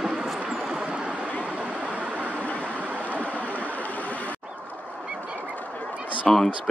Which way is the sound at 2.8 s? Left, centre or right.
Right.